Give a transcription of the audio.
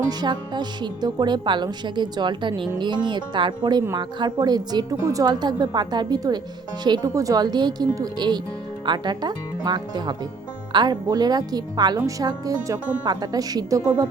শাকটা সিদ্ধ করে পালং শাকের জলটা নিংড়িয়ে নিয়ে তারপরে মাখার পরে যেটুকু জল থাকবে পাতার ভিতরে সেইটুকু জল দিয়েই কিন্তু এই আটাটা মাখতে হবে। আর বলে রাখি, পালং শাকের যখন পাতাটা সিদ্ধ করবো,